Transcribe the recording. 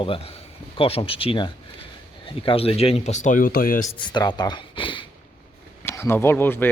Koszą trzcinę i każdy dzień postoju to jest strata. No Volvo już.